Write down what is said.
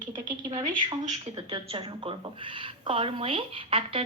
এটাকে কিভাবে সংস্কৃততে উচ্চারণ করব। কর্ময়ে একটা।